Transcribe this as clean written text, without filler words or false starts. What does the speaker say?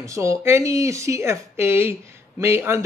So any CFA may